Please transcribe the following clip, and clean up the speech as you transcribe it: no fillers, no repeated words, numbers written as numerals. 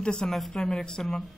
মিলতেছে না এফ প্রাইমের এক্স এর মান।